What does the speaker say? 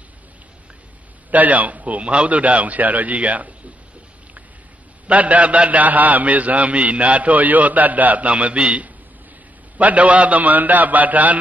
ဒါကြောင့် ဟိုမဟာဝုဒ္ဓအောင်ဆရာတော်ကြီးက သတ္တသတ္တဟမေဇံမိနာထောယောတတ္တသမတိပတ္တဝသမန္တပဋ္ဌာ